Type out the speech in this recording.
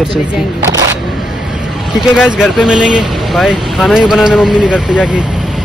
ठीक है गाइस, घर पे मिलेंगे, बाय। खाना ही बनाना मम्मी ने घर पे जाके।